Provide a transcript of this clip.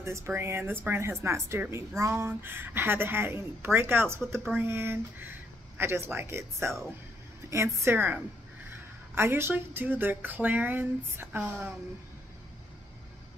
This brand has not steered me wrong. I haven't had any breakouts with the brand. I just like it. So, and serum. I usually do the Clarins.